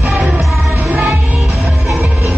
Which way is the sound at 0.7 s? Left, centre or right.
Right.